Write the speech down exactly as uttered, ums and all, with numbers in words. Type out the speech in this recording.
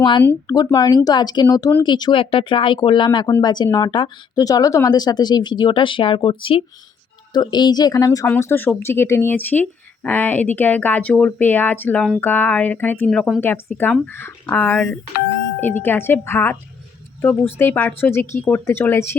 One good morning. তো আজকে নতুন কিছু একটা ট্রাই করলাম, এখন বাজে নটা। তো চলো তোমাদের সাথে সেই ভিডিওটা শেয়ার করছি। তো এই যে এখানে আমি সমস্ত সবজি কেটে নিয়েছি, এদিকে গাজর, পেঁয়াজ, লঙ্কা, আর এখানে তিন রকম ক্যাপসিকাম, আর এদিকে আছে ভাত। তো বুঝতেই পারছো যে কি করতে চলেছি।